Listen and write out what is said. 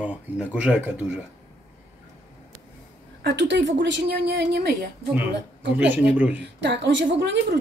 O, i na górze jaka duża. A tutaj w ogóle się nie myje. W ogóle. No, w ogóle się nie brudzi. Tak, on się w ogóle nie brudzi.